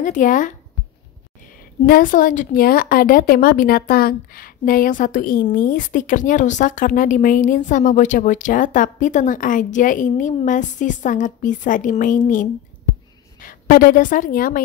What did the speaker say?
Banget ya. Nah, selanjutnya ada tema binatang. Nah, yang satu ini stikernya rusak karena dimainin sama bocah-bocah, tapi tenang aja, ini masih sangat bisa dimainin. Pada dasarnya,